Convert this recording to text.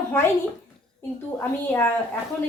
হয়নি, কিন্তু আমি এখন।